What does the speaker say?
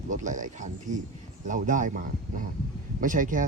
รถหลาย ๆ คันที่เราได้มานะฮะไม่ใช่แค่